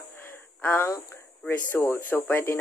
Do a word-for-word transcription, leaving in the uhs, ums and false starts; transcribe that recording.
Ang result. So, pwede.